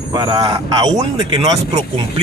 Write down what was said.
Para aún de que no has cumplido.